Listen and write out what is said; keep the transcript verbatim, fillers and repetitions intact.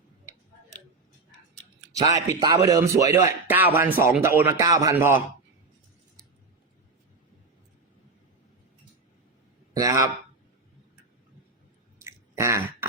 ใช่ปิดตาเพื่อเดิมสวยด้วย เก้าพันสองแต่โอนมา เก้าพัน พอ นะครับ อ่า